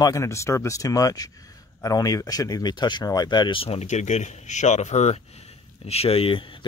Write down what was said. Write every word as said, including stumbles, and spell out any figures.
Not gonna disturb this too much. I don't even, I shouldn't even be touching her like that. I just wanted to get a good shot of her and show you.